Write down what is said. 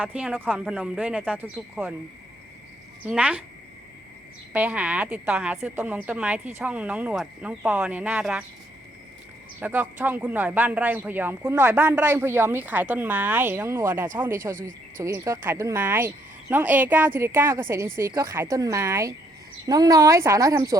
เที่ยงนครพนมด้วยนะจ๊ะทุกๆคน นะ ไปหาติดต่อหาซื้อต้นไม้ที่ช่องน้องหนวดน้องปอเนี่ยน่ารัก แล้วก็ช่องคุณหน่อยบ้านไร่พยอม คุณหน่อยบ้านไร่พยอมมีขายต้นไม้ น้องหนวดอ่ะช่องเดโชสุอินก็ขายต้นไม้ น้อง A9 ที9เกษตรอินทรีย์ก็ขายต้นไม้ น้องน้อยสาวน้อยทำสวน